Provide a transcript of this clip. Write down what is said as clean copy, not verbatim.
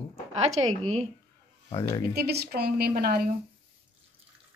आ जाएगी, आ जाएगी। इतनी भी स्ट्रॉन्ग नहीं बना रही हूँ।